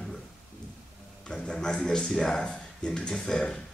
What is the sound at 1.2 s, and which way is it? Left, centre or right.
Speech, centre.